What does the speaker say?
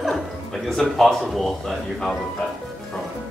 Like, is it possible that you have a pet from it?